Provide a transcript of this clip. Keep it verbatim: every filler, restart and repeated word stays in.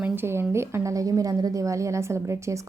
చేయండి. అండ్ అలాగే మీరు అందరూ దివాళీ ఎలా సెలబ్రేట్ చేసుకు.